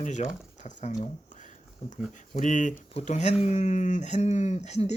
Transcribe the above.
탁상용 선풍기. 우리 보통 핸디?